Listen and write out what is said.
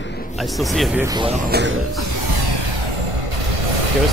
I still see a vehicle. I don't know where it is. Ghost.